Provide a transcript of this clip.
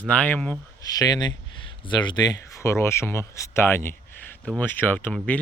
Знаємо, шини завжди в хорошому стані, тому що автомобіль.